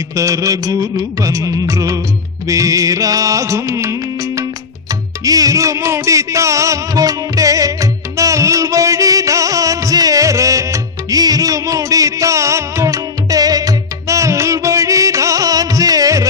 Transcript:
தர குருவன்றோ வேறாகும். இருமுடி தான் கொண்டே நல்வழி நான் சேர, இருமுடி தான் கொண்டே நல்வழி நான் சேர.